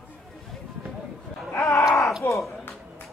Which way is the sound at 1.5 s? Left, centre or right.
Left.